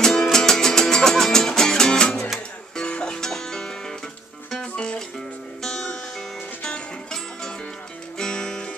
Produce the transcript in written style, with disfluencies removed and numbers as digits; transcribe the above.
(no speech)